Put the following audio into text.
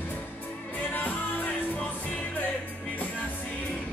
Que nada es posible en mi vida sin.